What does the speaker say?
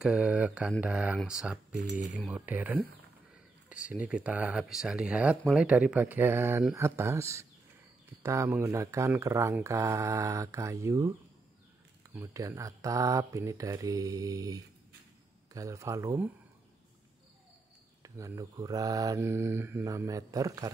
Ke kandang sapi modern. Di sini kita bisa lihat mulai dari bagian atas kita menggunakan kerangka kayu, kemudian atap ini dari galvalum dengan ukuran 6 meter.